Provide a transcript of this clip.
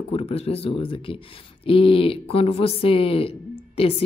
Cura para as pessoas aqui. E quando você esse